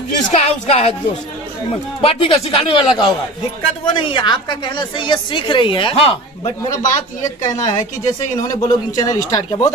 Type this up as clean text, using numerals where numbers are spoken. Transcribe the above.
इसका है उसका है दोष, पार्टी का सिखाने वाला का होगा। दिक्कत वो नहीं है, आपका कहना से ये सीख रही है। हाँ। बट मेरा बात ये कहना है कि जैसे इन्होंने blogging channel start किया, बहुत।